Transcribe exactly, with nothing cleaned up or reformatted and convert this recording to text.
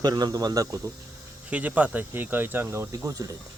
परिणाम तुम्हाला दाखवतो. हे जे पाहताय, हे गायच्या अंगावरती गोचिड आहेत.